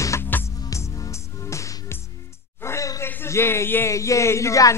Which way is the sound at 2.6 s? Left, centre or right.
Left.